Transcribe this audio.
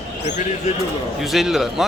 Kefali 150 olur abi. 150 lira.